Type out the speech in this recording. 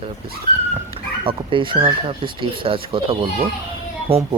Therapist. Occupational therapist tips আজ কথা বলবো হোম।